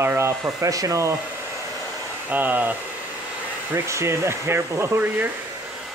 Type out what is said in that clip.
Our professional friction hair blower here.